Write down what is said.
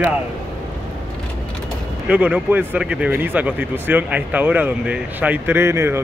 Loco, no puede ser que te venís a Constitución a esta hora donde ya hay trenes,